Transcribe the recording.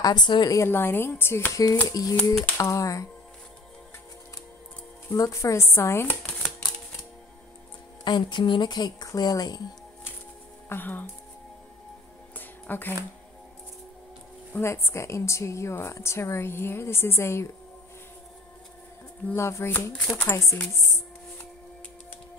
Absolutely aligning to who you are. Look for a sign and communicate clearly. Okay. Let's get into your tarot here. This is a love reading for Pisces.